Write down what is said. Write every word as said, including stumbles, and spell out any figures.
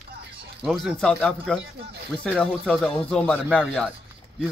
When I was in South Africa, we stayed at hotels that was owned by the Marriott. These